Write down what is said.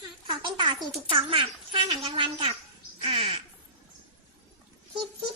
ของเป็นต่อ 42 บาท ค่าอาหารกลางวันกับ ที่